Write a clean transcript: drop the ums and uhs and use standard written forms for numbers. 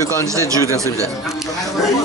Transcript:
いう感じで充電するみたいな。